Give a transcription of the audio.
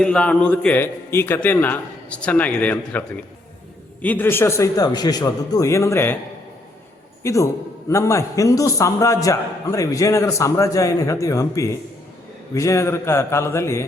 ಇಲ್ಲ ಅನ್ನೋದಕ್ಕೆ ಈ ಕಥೆಯನ್ನು ಚೆನ್ನಾಗಿದೆ ಅಂತ ಹೇಳ್ತೀನಿ. ಈ ದೃಶ್ಯ ಸಹಿತ ವಿಶೇಷವಾದದ್ದು ಏನಂದರೆ, ಇದು ನಮ್ಮ ಹಿಂದೂ ಸಾಮ್ರಾಜ್ಯ, ಅಂದರೆ ವಿಜಯನಗರ ಸಾಮ್ರಾಜ್ಯ ಏನು ಹೇಳ್ತೀವಿ, ಹಂಪಿ ವಿಜಯನಗರ ಕಾಲದಲ್ಲಿ.